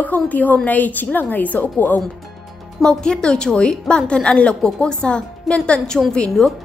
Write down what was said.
Không thì hôm nay chính là ngày giỗ của ông. Mộc Thiết từ chối, bản thân ăn lộc của quốc gia nên tận trung vì nước.